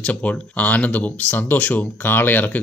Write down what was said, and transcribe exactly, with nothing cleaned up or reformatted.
പ്പോൾ ആനന്ദവും സന്തോഷവും കാളയിറക്കുക.